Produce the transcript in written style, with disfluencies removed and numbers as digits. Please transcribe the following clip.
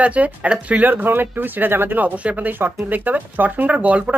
আছে একটা থ্রিলার ধরনের টুইস্ট, সেটা জানার জন্য অবশ্যই আপনাদের এই শর্ট ফিল্ম দেখতে হবে। শর্ট ফিল্মটার গল্পটা।